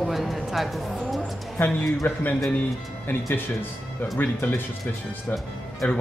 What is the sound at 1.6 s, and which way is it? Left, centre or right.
Speech, left.